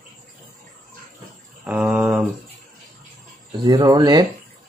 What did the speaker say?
0 ulit.